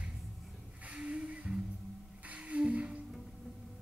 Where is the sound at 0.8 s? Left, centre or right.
Right.